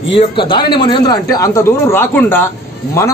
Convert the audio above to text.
ఈ యొక్క దానిని మనం ఏంద్రా అంటే అంత దూరం రాకుండా మనం.